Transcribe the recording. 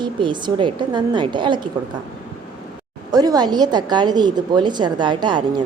ഈ പേസ്റ്റ് കൂടെ ഇട്ട് നന്നായിട്ട് ഇളക്കി കൊടുക്കാം. ഒരു വലിയ തക്കാളി ഇതുപോലെ ചെറുതായിട്ട് അരിഞ്ഞത്.